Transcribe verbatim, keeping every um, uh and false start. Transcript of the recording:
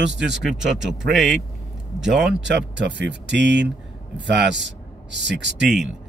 Use this scripture to pray. John chapter fifteen, verse sixteen.